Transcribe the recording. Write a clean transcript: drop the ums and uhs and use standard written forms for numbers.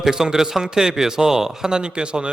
백성들의 상태에 비해서 하나님께서는